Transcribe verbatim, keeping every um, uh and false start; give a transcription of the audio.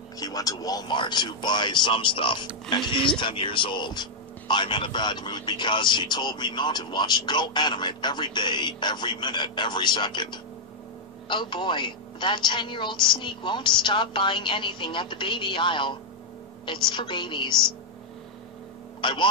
He went to Walmart to buy some stuff, and he's ten years old. I'm in a bad mood because he told me not to watch GoAnimate every day, every minute, every second. Oh boy, that ten-year-old sneak won't stop buying anything at the baby aisle. It's for babies. I want.